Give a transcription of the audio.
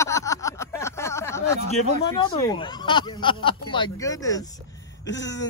Let's give him another one. Oh my goodness. This is